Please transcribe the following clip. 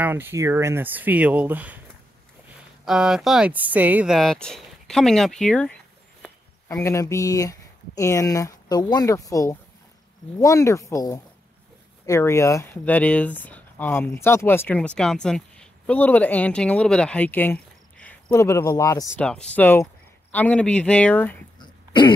Around here in this field, I thought I'd say that coming up here, I'm going to be in the wonderful, wonderful area that is southwestern Wisconsin for a little bit of anting, a little bit of hiking, a little bit of a lot of stuff. So I'm going to be there.